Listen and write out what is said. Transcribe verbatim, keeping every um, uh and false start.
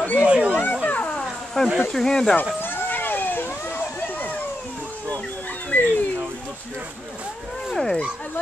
And put your hand out. Hey.